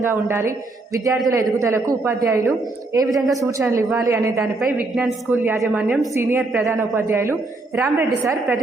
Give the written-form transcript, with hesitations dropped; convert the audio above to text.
ఉండాలి, విద్యార్థుల ఎదుగుదలకు ఉపాధ్యాయులు ఏ విధంగా సూచనలు ఇవ్వాలి అనే దానిపై విజ్ఞాన్ స్కూల్ యాజమాన్యం సీనియర్ ప్రధాన ఉపాధ్యాయులు రామ్రెడ్డి సార్.